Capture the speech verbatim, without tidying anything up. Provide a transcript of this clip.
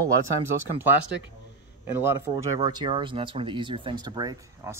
A lot of times those come plastic in a lot of four-wheel drive R T Rs, and that's one of the easier things to break. Also,